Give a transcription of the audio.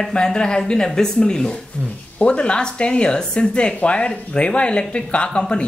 At Mahindra has been abysmally low. Over the last 10 years, since they acquired Reva Electric Car Company,